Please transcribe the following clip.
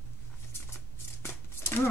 All